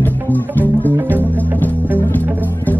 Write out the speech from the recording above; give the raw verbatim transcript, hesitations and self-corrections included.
(no speech)